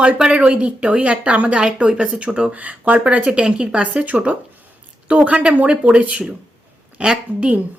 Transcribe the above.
কলপাড়ের ওই দিকটা, ওই একটা আমাদের আরেকটা ওই পাশে ছোট কলপাড় আছে ট্যাঙ্কির পাশে ছোট, তো ওখানটা মরে পড়েছিল একদিন।